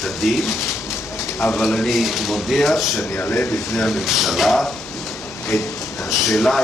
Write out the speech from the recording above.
הדין, אבל אני מודיע שאני אעלה בפני הממשלה את השאלה.